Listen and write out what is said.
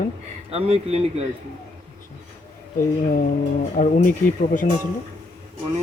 আমি ক্লিনিকে আছি। এই আর উনি কি প্রফেশনে ছিল? উনি।